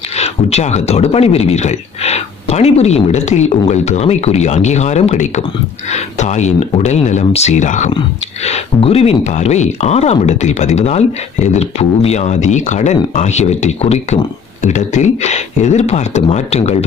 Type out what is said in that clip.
உற்சாகத்தோடு பணிபுரிவீர்கள். பணிபுரியும் இடத்தில் உங்கள் திறமைக்குரிய அங்கீகாரம் கிடைக்கும். தாயின் உடல் நலம் சீராகும். குருவின் பார்வை 6ஆம் இடத்தில் பதிவதால் எதிர்ப்பு, வியாதி, கடன் ஆகியவற்றை குறிக்கும் இடத்தில் எதிர்பார்த்த மாற்றங்கள்.